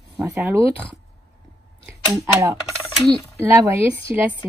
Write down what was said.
On va faire l'autre. Donc, alors, si là, vous voyez, si là c'est